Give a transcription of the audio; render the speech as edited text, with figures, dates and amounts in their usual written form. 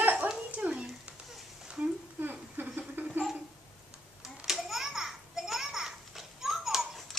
What are you doing? Banana, banana, strawberry.